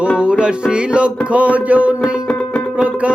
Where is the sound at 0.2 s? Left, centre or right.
Right.